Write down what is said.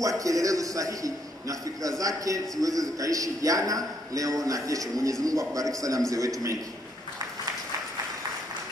Kielelezo sahihi na fikra zake ziweze zikaishi jana, leo na kesho. Mwenyezi Mungu akubariki sana mzee wetu Mengi.